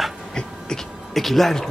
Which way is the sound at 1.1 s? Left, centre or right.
Centre.